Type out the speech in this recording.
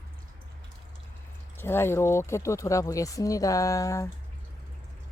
제가 이렇게 또 돌아보겠습니다.